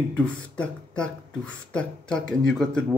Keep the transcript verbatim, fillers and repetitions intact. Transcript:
Doof, tuck, tuck, doof, tuck, tuck, and you've got that.